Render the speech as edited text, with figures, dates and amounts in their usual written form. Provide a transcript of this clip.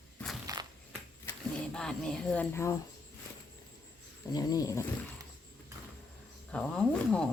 แม่บ้านแม่เฮือนเฮา เป็นแนวนี้แหละ ข้าวหอมหอ